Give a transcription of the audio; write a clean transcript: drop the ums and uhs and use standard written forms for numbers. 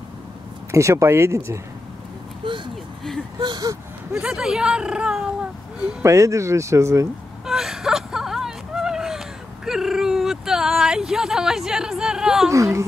Еще поедете? Нет. Вот это я орала. Поедешь еще, Зонь? Круто! Я там вообще разоралась.